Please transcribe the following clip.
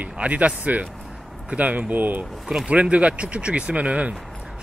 아디다스, 그 다음에 뭐 그런 브랜드가 쭉쭉쭉 있으면은.